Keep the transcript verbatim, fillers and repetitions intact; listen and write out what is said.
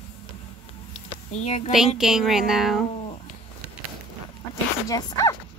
We are gonna Thinking right now. What they suggest. Ah!